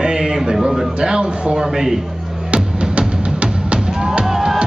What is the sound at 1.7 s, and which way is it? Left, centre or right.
Speech, centre.